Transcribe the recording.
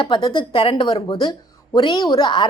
பதத்துக்கு திரண்டு வரும்போது ஒரே ஒரு